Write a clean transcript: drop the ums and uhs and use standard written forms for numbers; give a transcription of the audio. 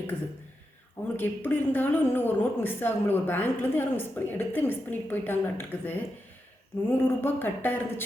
இருக்குது. அவனுக்கு எப்படி இருந்தாலும் இன்னும் ஒரு நோட் மிஸ் ஆகும்ல. ஒரு பேங்க்லேருந்து யாரும் மிஸ் பண்ணி எடுத்து மிஸ் பண்ணிட்டு போயிட்டாங்களாட்டிருக்குது. 100 ரூபாய் கட்டாக இருந்துச்சு.